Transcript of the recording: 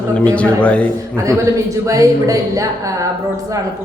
മിജുബായി. അതേപോലെ മിജുബായി ഇവിടെ ഇല്ല, അബ്രോഡ്സ് ആണ്.